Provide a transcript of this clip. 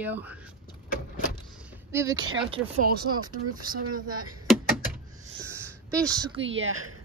Maybe the character falls off the roof or something like that. Basically, yeah.